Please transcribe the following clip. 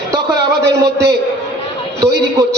তখন আমাদের মধ্যে তৈরি করছে।